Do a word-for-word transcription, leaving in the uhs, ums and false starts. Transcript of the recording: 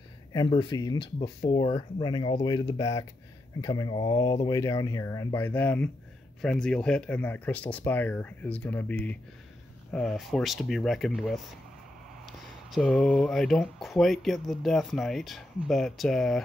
Emberfiend before running all the way to the back and coming all the way down here. And by then, Frenzy will hit, and that Crystal Spire is going to be uh, forced to be reckoned with. So I don't quite get the Death Knight, but uh,